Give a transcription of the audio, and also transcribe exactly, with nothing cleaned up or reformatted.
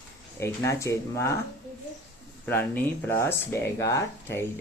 એકના છેદમાં ત્રણની પ્લસ બે ઘાત થઈ.